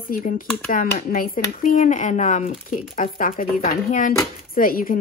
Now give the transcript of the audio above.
So you can keep them nice and clean and keep a stock of these on hand so that you can